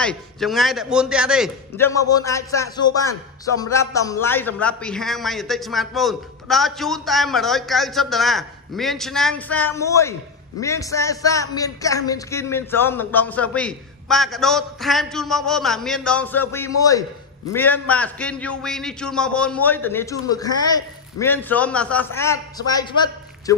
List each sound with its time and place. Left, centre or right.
0.0 s a man's voice: centre
2.0 s a man's voice: centre